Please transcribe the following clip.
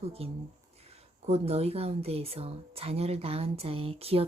곧 너희 가운데에서 자녀를 낳은 자의 기업.